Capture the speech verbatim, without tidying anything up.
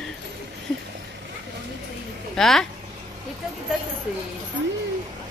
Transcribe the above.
Ha? Ito kita.